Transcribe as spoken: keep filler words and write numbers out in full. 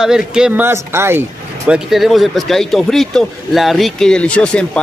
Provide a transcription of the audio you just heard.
A ver qué más hay. Por aquí tenemos el pescadito frito, la rica y deliciosa empanada.